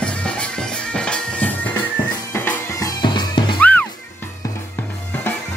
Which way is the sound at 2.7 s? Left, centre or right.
Left.